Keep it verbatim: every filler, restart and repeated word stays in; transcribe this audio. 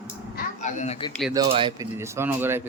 આજે એને કેટલી દવા આપી દીધી, સોનોગ્રાફી.